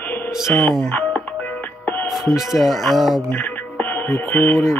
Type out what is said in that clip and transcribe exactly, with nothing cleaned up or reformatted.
Song, freestyle album, recorded.